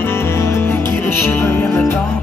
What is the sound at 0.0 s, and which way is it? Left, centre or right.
Music, left.